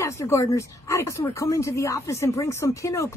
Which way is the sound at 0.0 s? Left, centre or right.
Centre.